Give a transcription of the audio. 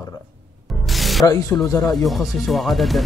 رئيس الوزراء يخصص عددا.